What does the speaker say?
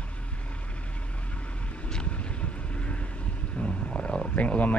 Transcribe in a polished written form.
Tengok orang.